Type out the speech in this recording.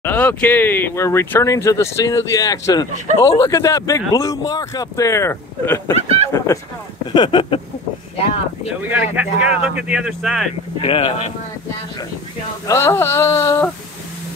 Okay, we're returning to the scene of the accident. Oh, look at that big blue mark up there. Yeah, we gotta look at the other side. Yeah.